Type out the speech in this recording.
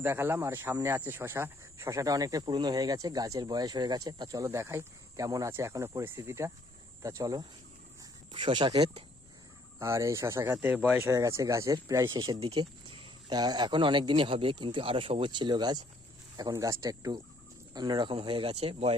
দেখালাম। আর সামনে আছে শশা, শশাটা অনেকটা পুরনো হয়ে গেছে, গাছের বয়স হয়ে গেছে। তা চলো দেখাই কেমন আছে এখনো পরিস্থিতিটা। তা চলো, শশা ক্ষেত, আর এই শশা ক্ষেতের বয়স হয়ে গেছে গাছের প্রায় শেষের দিকে। তা এখন অনেক দিনই হবে, কিন্তু আরও সবুজ ছিল গাছ, এখন গাছটা একটু অন্যরকম হয়ে গেছে, বয়স।